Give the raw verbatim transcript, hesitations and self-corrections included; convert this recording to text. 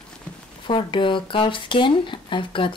For the calf skin, I've got